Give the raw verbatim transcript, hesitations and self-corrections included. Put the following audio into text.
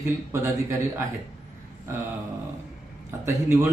पदाधिकारी आहेत. अ, आता ही निवडणूक.